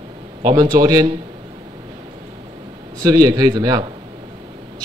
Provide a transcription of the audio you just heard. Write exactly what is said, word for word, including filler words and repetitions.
我们昨天是不是也可以怎么样？